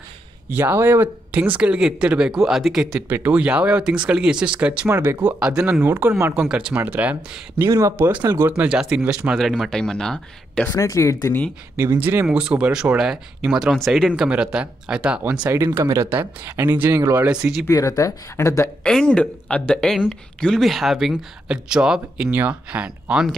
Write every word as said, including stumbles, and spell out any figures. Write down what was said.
ಯಾವ ಯಾವ ಥಿಂಗ್ಸ್ಗಳಿಗೆ ಎತ್ತಿಡಬೇಕು ಅದಕ್ಕೆ ಎತ್ತಿಟ್ಬಿಟ್ಟು, ಯಾವ ಯಾವ ಥಿಂಗ್ಸ್ಗಳಿಗೆ ಎಷ್ಟೆಷ್ಟು ಖರ್ಚು ಮಾಡಬೇಕು ಅದನ್ನು ನೋಡ್ಕೊಂಡು ಮಾಡ್ಕೊಂಡು ಖರ್ಚು ಮಾಡಿದ್ರೆ, ನೀವು ನಿಮ್ಮ ಪರ್ಸ್ನಲ್ ಗ್ರೋತ್ ಮೇಲೆ ಜಾಸ್ತಿ ಇನ್ವೆಸ್ಟ್ ಮಾಡಿದ್ರೆ ನಿಮ್ಮ ಟೈಮನ್ನು, ಡೆಫಿನೆಟ್ಲಿ ಹೇಳ್ತೀನಿ, ನೀವು ಇಂಜಿನಿಯರಿಂಗ್ ಮುಗಿಸ್ಕೊ ಬರೋಷ್ಟೊಳಗೆ ನಿಮ್ಮ ಹತ್ರ ಒಂದು ಸೈಡ್ ಇನ್ಕಮ್ ಇರುತ್ತೆ, ಆಯಿತಾ? ಒಂದು ಸೈಡ್ ಇನ್ಕಮ್ ಇರುತ್ತೆ ಆ್ಯಂಡ್ ಇಂಜಿನಿಯರಿಂಗ್ ಒಳ್ಳೆ C G P ಇರುತ್ತೆ. And at the end at the end you will be having a job in your hand on.